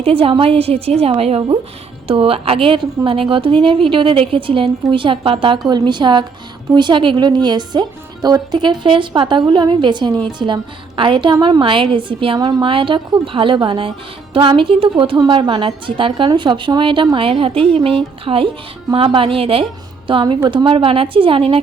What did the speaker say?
জামাই এসেছে, জামাইবাবু। তো আগের মানে গতদিনের ভিডিওতে দেখেছিলেন পুঁই শাক পাতা, কলমি শাক, পুঁই শাক এগুলো নিয়ে এসছে। তো ওর থেকে ফ্রেশ পাতাগুলো আমি বেছে নিয়েছিলাম। আর এটা আমার মায়ের রেসিপি, আমার মা এটা খুব ভালো বানায়। তো আমি কিন্তু প্রথমবার বানাচ্ছি, তার কারণ সবসময় এটা মায়ের হাতেই আমি খাই, মা বানিয়ে দেয়। তো আমি প্রথমবার বানাচ্ছি, জানি না।